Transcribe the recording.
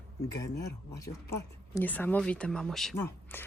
Generować odpady. Niesamowite, mamuś. No.